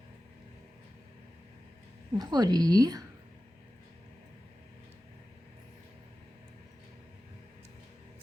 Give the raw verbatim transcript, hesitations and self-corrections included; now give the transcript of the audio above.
Вгорі.